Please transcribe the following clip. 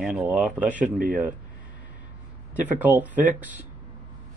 Handle off, but that shouldn't be a difficult fix.